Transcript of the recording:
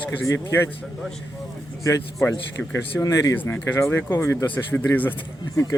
Каже, є 5 пальчиків. Каже, всі вони різні. Каже, але якого віддасиш відрізати?